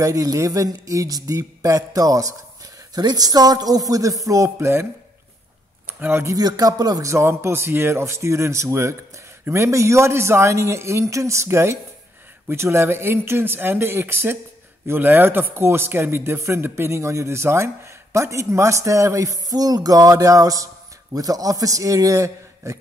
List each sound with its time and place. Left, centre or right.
0.0 s a man's voice: right
5.9 s speech: right
6.2 s a man's voice: right
7.1 s a man's voice: right